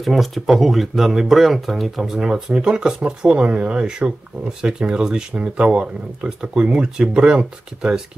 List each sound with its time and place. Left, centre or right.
0.0 s speech: centre